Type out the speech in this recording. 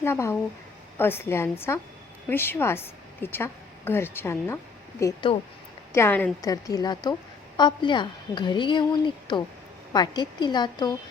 भाऊ असल्याचा विश्वास तिच्या घरच्यांना देतो. त्यानंतर तिला तो आपल्या घरी घेऊन निघतो. वाटेत तिला तो.